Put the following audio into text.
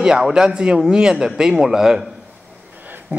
Yam uas dab Ntxwg Nyoog nyiag ntawm peb mus lawm.